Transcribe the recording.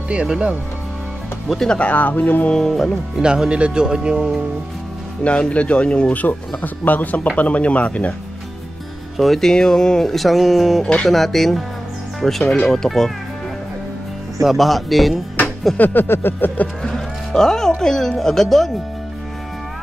Buti ano lang. Buti nakaahon yung ano, inahon nila Joan yung uso. Bagong sampa pa naman yung makina. So ito yung isang auto natin, personal auto ko. Nabaha din. Ah, okay, agad doon.